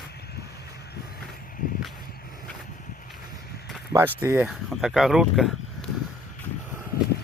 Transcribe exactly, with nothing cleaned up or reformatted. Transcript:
Бачите, є отака грудка.